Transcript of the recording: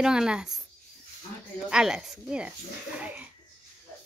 A las güiras.